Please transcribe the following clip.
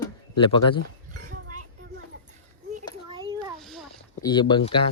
લે પકાજી, એ બંકા.